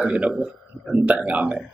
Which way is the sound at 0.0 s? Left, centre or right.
Centre.